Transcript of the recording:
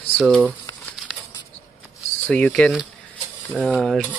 So you can